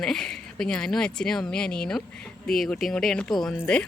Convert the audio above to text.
അപ്പോൾ ഞാനും അച്ഛനും അമ്മയും അനിയനും ദിയക്കുട്ടിയും കൂടെയാണ് പോകുന്നത്.